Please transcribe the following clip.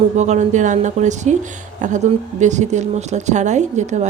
উপকরণ দিয়ে রান্না করেছি, একদম বেশি তেল মশলা ছাড়াই, যেটা।